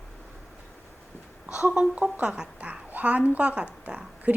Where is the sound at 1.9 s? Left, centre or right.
Right.